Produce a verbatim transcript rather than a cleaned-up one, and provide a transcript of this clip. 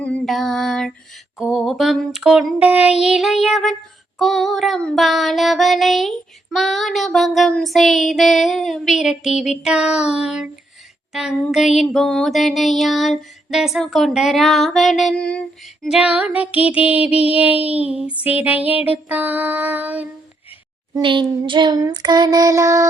கொண்டாள். கோபம் கொண்ட இளையவன் கோரம்பால் அவளை மானபங்கம் செய்து விரட்டிவிட்டான். தங்கையின் போதனையால் தசம் கொண்ட ராவணன் ஜானகி தேவியை சிறையெடுத்தான். நெஞ்சம் கனலா.